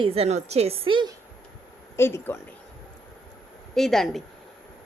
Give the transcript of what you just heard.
Reason వచ్చేసి ఇదిగోండి, ఇదండి.